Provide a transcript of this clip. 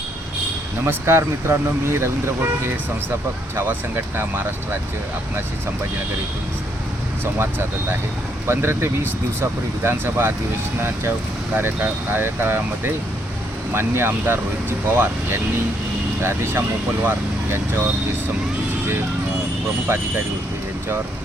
नमस्कार मित्रांनो, मी रवींद्र बोडखे, संस्थापक छावा संघटना महाराष्ट्र राज्य, आपणाशी संभाजीनगर येथून संवाद साधत आहे. 15 ते 20 दिवसापूर्वी विधानसभा अधिवेशनाच्या कार्यकाळामध्ये माननीय आमदार रोहितजी पवार यांनी राधेश्याम मोपलवार यांच्यावर, जे समृद्धीचे जे प्रमुख अधिकारी होते, यांच्यावर.